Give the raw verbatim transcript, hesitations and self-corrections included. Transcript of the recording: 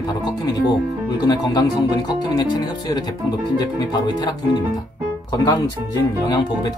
바로 커큐민이고, 울금의 건강 성분인 커큐민의 체내 흡수율을 대폭 높인 제품이 바로 이 테라큐민입니다. 건강 증진, 영양 보급에